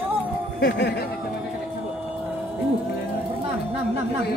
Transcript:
Enam, enam, enam, enam.